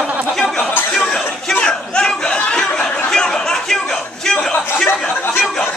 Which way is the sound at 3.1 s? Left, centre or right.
Centre.